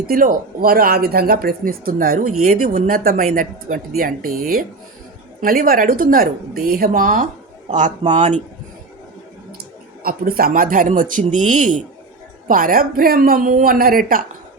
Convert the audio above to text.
స్థితిలో వారు ఆ విధంగా ప్రశ్నిస్తున్నారు. ఏది ఉన్నతమైనటువంటిది అంటే మళ్ళీ వారు అడుగుతున్నారు, దేహమా ఆత్మ అని. అప్పుడు సమాధానం వచ్చింది, పరబ్రహ్మము అన్నారట.